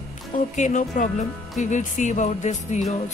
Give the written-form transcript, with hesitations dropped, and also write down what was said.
Okay, no problem. We will see about this zero.